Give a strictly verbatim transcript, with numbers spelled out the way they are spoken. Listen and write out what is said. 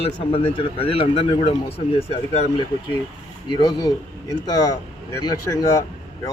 సంబంధించిన ప్రజలందరినీ కూడా మోసం చేసి అధికారంలోకి వచ్చి ఈరోజు ఇంత నిర్లక్ష్యంగా.